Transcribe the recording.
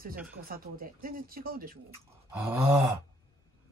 するじゃないですか、お砂糖で。全然違うでしょ。ああ。